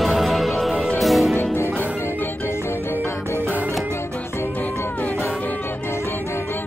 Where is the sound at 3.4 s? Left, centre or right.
Right.